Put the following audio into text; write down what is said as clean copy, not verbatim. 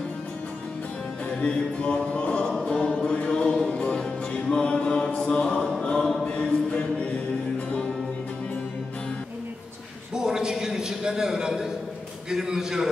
Elif baka doğru yoldur, kim ararsa Rab bizdedir. Bu 12 gün içinde ne öğrendik? Birimimizi öğrendik.